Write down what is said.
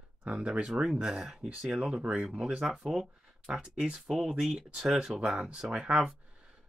And there is room there. You see a lot of room. What is that for? That is for the turtle van. So I have